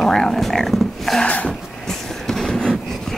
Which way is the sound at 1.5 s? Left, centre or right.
Centre.